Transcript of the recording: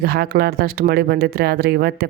ಹಾಕ್ಲಾರ್ದಷ್ಟು ಮಳೆ ಬಂದೈತ್ರಿ. ಆದ್ರೆ ಇವತ್ತೇ.